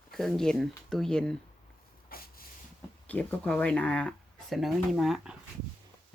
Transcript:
เครื่องเย็น ตู้เย็น เก็บกับข้าวไว้หน้า snow หิมะ